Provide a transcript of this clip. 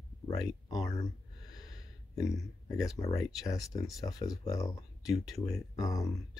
right arm and I guess my right chest and stuff as well due to it.